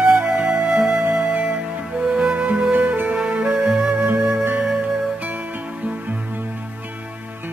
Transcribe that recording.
(no speech)